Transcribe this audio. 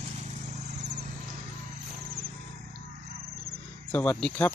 สวัสดีครับ